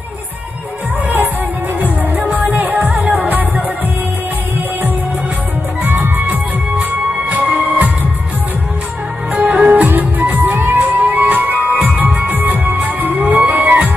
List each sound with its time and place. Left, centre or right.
2.3 s music: right
5.9 s music: right
9.3 s music: right
9.8 s music: right
12.1 s music: right
12.4 s music: right